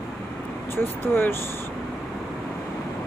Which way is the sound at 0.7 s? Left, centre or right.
Left.